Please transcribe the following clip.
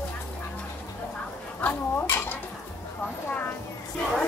เอาหนู ของจาน